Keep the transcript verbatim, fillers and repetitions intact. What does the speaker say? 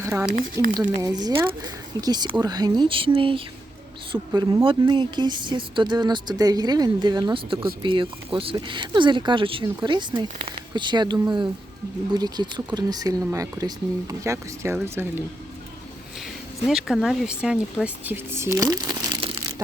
Грамів, Індонезія, якийсь органічний, супермодний якийсь, сто дев'яносто дев'ять гривень дев'яносто копійок кокосовий. Ну, взагалі кажуть, що він корисний, хоча я думаю, будь-який цукор не сильно має корисні якості, але взагалі. Знижка на вівсяні пластівці.